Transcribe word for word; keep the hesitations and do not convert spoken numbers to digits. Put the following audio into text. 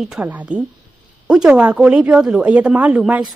ထွက်လာသည်။ဦးကျော်ကကိုလေးပြောသလိုအရက်သမားလူမိုက်။